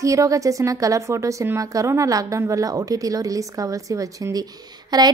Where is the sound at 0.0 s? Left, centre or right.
Right.